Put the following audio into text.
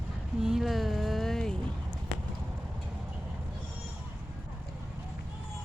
นี่เลย